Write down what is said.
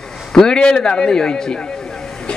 പീടികയിൽ നടന്ന് ചോദിച്ചു.